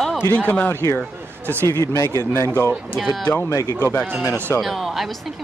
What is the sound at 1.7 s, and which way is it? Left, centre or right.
Speech, left.